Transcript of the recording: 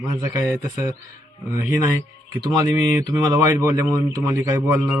माझं काय तसं हे नाही की तुम्ही मला वाईट बोलल्यामुळे मी तुम्हाला काही बोलणार.